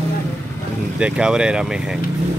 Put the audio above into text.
De Cabrera, mi gente.